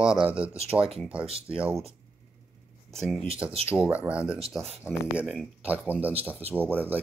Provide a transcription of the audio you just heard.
The striking post, the old thing that used to have the straw wrapped around it and stuff. I mean, you get it in Taekwondo and stuff as well, whatever they